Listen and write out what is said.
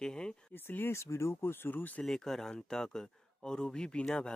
हैं, इसलिए इस वीडियो को शुरू से लेकर अंत तक और वो भी बिना।